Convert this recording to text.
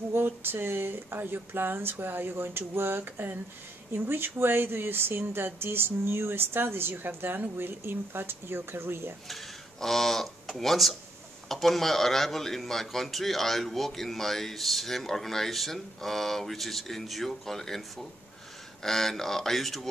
What are your plans? Where are you going to work? And in which way do you think that these new studies you have done will impact your career? Once upon my arrival in my country, I'll work in my same organization, which is NGO called ENFO. And I used to work.